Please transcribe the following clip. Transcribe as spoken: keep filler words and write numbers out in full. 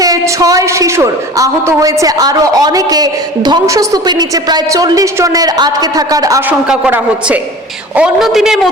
ছয় শিশুর, আহত হয়েছে আরো অনেকে। ধ্বংসস্তূপের নিচে প্রায় চল্লিশ জনের আটকে থাকার আশঙ্কা করা হচ্ছে। অন্য দিনের।